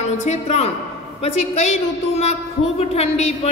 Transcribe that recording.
છે 3. પછી કઈ ઋતુમાં ખૂબ ઠંડી પડે?